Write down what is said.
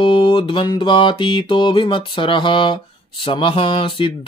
द्वन्द्वातीतो विमत्सरः समः।